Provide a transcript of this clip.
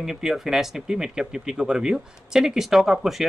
Nifty और finance Nifty, mid cap Nifty के ऊपर व्यू। चलिए कि स्टॉक आपको शेयर।